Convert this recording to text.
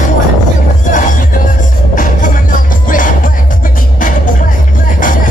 Want to feel my touch because coming out the quick, whack, wicked, whack, black, jack.